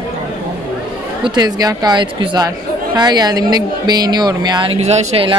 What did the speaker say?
Bu tezgah gayet güzel. Her geldiğimde beğeniyorum yani, güzel şeyler.